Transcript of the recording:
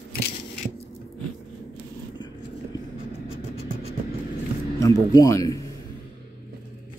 Number 1.